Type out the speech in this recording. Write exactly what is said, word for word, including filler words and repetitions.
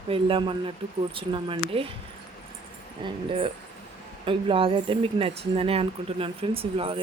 వెళ్దాం అన్నట్టు కూర్చున్నామండి. అండ్ ఈ వ్లాగ్ అయితే మీకు నచ్చిందని అనుకుంటున్నాను ఫ్రెండ్స్. ఈ వ్లాగ్.